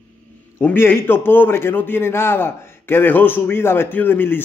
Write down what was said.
Un viejito pobre que no tiene nada, que dejó su vida vestido de militar.